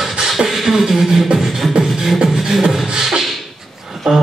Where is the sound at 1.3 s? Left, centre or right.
Right.